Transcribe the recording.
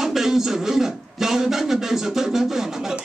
美術會嘅，又緊嘅美術推廣中華文化。